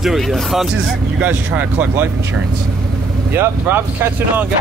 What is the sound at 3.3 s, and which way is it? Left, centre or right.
Speech, right.